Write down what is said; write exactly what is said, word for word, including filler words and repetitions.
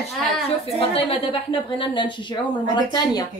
شوفي فاطمة، دابا حنا بغينا نشجعوهم المرة الثانية.